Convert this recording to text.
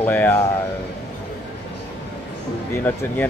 Lea. Inače nije.